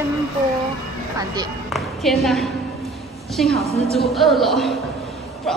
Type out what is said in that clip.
波饭店。天哪，幸好是住2楼，不然。